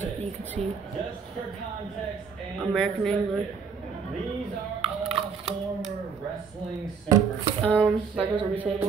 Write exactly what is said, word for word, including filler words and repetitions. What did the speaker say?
You can see Just for context and American Angler. These are all former wrestling superstars. Um, that goes on the table.